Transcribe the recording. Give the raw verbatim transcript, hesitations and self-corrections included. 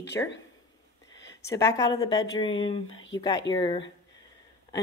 Feature. So back out of the bedroom, you've got your